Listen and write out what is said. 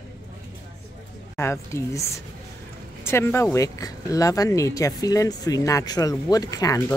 Have these Timberwick Love and Nature Feeling Free Natural Wood Candle.